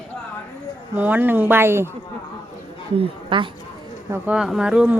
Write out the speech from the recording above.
หมอนหนึ่งใบ ไป เราก็มาร่วม